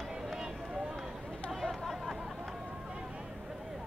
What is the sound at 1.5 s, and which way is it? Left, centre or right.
Chatter, centre.